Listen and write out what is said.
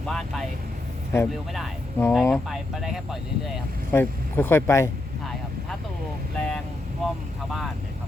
บ้านไป ครับ เร็วไม่ได้ อ๋อ ได้แค่ไปได้แค่ปล่อยเรื่อยๆครับ ค่อยค่อยๆไป ใช่ครับ ถ้าสูบแรงท่วมชาวบ้านเลยครับ